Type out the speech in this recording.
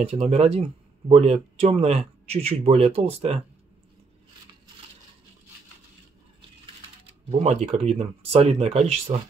Номер один, более темная, чуть-чуть более толстая. Бумаги, как видно, солидное количество.